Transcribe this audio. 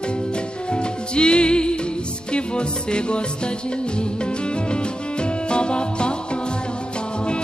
Diz que você gosta de mim.